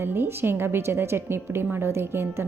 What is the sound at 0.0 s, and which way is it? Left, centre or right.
Speech, right.